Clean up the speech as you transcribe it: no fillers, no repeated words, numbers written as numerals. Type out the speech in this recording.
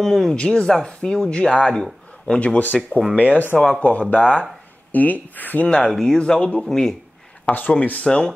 Um desafio diário, onde você começa ao acordar e finaliza ao dormir. A sua missão